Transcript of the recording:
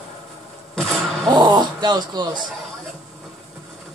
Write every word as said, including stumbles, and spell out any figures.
Oh, that was close.